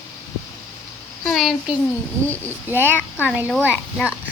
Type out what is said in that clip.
ทำไมมันเป็นอย่างนี้อีกแล้วก็ไม่รู้อะแล้ว